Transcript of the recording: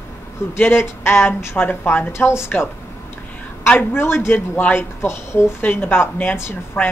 who did it and try to find the telescope. I really did like the whole thing about Nancy and Fran.